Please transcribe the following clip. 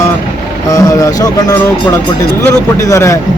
ಅಶೋಕಣ್ಣವರು ಕೂಡ ಕೊಟ್ಟಿದ್ದಾರೆ, ಎಲ್ಲರೂ ಕೊಟ್ಟಿದ್ದಾರೆ.